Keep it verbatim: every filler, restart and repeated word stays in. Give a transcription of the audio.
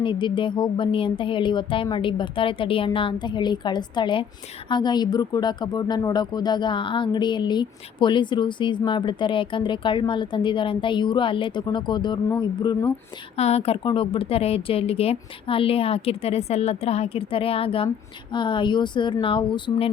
ಇದ್ದಿದ್ದೆ, ಹೋಗಿ ಬನ್ನಿ ಅಂತ ಹೇಳಿ ಒತ್ತಾಯ ಮಾಡಿ ಬರ್ತಾರೆ ತಡಿ ಅಣ್ಣ ಅಂತ ಹೇಳಿ ಕಳಿಸ್ತಾಳೆ. ಆಗ ಇಬ್ಬರು ಕೂಡ ಕಬೋರ್ಡ್ನ ನೋಡೋಕೆ ಹೋದಾಗ ಆ ಅಂಗಡಿಯಲ್ಲಿ ಪೊಲೀಸರು ಸೀಸ್ ಮಾಡಿಬಿಡ್ತಾರೆ. ಯಾಕಂದರೆ ಕಳ್ಳ ಮಾಲು ತಂದಿದ್ದಾರೆ ಅಂತ. ಇವರು ಅಲ್ಲೇ ತೊಗೊಳಕ್ಕೆ ಹೋದವ್ರನ್ನು ಇಬ್ಬರೂ ಕರ್ಕೊಂಡು ಹೋಗ್ಬಿಡ್ತಾರೆ ಜೈಲಿಗೆ. ಅಲ್ಲೇ ಹಾಕಿರ್ತಾರೆ, ಸೆಲ್ ಹತ್ರ ಹಾಕಿರ್ತಾರೆ. ಆಗ ಅಯ್ಯೋ ಸರ್, ನಾವು ಸುಮ್ಮನೆ.